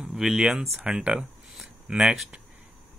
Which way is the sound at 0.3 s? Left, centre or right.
Centre.